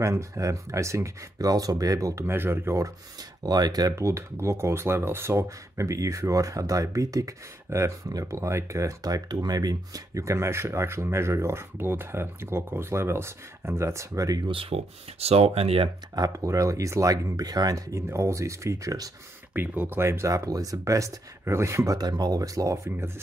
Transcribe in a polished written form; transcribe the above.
I think will also be able to measure your like blood glucose level. So maybe if you are a diabetic, like type 2, maybe you can actually measure your blood glucose levels, and that's very useful. So, and yeah, Apple really is lagging behind in all these features. People claim Apple is the best, really, but I'm always laughing at this.